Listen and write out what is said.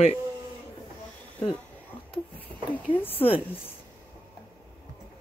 Wait. What the fuck is this?